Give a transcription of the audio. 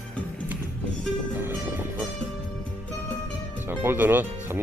자, 골드는